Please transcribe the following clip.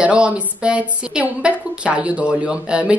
Aromi, spezie e un bel cucchiaio d'olio.